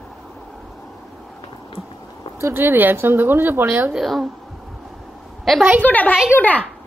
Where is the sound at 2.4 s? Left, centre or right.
Right.